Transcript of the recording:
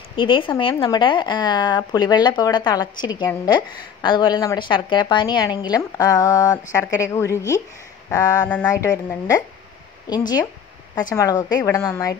ഇതേ സമയം നമ്മുടെ പുളിവെള്ളം ഇപ്പോൾ ഇവിടെ തിളച്ചിരിക്കുന്നുണ്ട്. അതുപോലെ നമ്മുടെ ശർക്കര പാനിയാണെങ്കിലും ശർക്കരയൊക്കെ ഉരുകി നന്നായിട്ട് വരുന്നുണ്ട്. ഇഞ്ചിയും പച്ചമുളകൊക്കെ ഇവിടെ നന്നായിട്ട്.